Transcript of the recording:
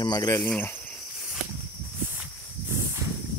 Magrelinha.